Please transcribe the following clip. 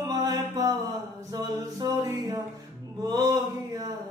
তোমায় পাওয়া জল সরিয়া বহিয়া।